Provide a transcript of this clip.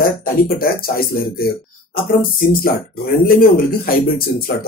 தனிப்பட்ட சாய்ஸ்ல இருக்கு. அப்புறம் சிம் ஸ்லாட் ரெண்டுலயுமே உங்களுக்கு hybrid sim slot.